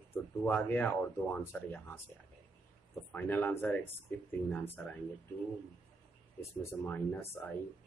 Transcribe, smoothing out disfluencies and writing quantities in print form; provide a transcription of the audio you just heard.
तो 2 आ गया और 2 आंसर यहाँ से आ गए, तो final answer x के 3 आंसर आएंगे, 2 इसमें से माइनस आई।